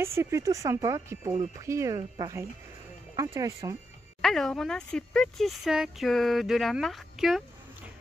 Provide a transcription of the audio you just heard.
C'est plutôt sympa, puis pour le prix, pareil, intéressant. Alors, on a ces petits sacs de la marque.